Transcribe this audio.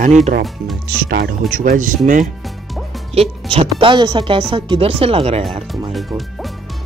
यानी drop match start हो चुका है, जिसमें ये छत्ता जैसा कैसा किधर से लग रहा है यार तुम्हारे को।